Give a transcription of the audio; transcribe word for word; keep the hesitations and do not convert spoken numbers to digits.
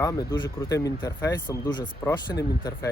Дуже крутим інтерфейсом, дуже спрощеним інтерфейсом.